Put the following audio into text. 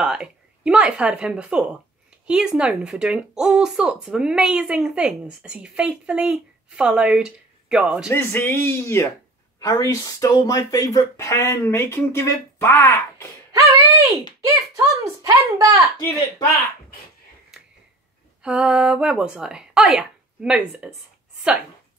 You might have heard of him before. He is known for doing all sorts of amazing things as he faithfully followed God. Lizzie! Harry stole my favourite pen. Make him give it back! Harry! Give Tom's pen back! Give it back! Where was I? Oh yeah, Moses. So,